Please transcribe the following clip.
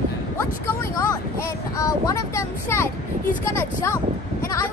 What's going on? And one of them said he's gonna jump. And I